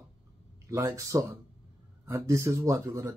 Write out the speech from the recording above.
like son, and this is what we're going to